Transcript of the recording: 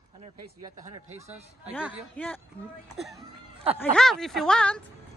100 pesos. You got the 100 pesos I give you? Yeah. I have if you want.